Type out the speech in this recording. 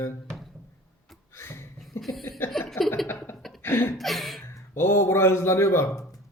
Oo, bura hızlanıyor bak.